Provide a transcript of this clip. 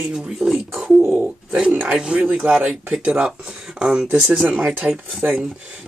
Really cool thing. I'm really glad I picked it up. This isn't my type of thing.